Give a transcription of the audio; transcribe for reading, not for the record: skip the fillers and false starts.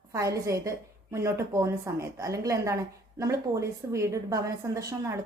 File ചെയ്ത് മുന്നോട്ട് പോകുന്ന സമയത്ത്, അല്ലെങ്കിൽ എന്താണ് നമ്മൾ പോലീസ് വീട് ഭവന സന്ദർശനം.